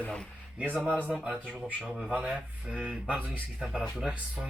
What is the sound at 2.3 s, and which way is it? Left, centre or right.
Speech, centre.